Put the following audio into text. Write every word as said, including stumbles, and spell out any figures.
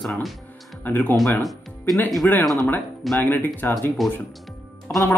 ആണ്, അതിന്റെ ഒരു കോംബോയാണ്. പിന്നെ ഇവിടെയാണ് നമ്മുടെ magnetic charging portion. അപ്പോൾ നമ്മുടെ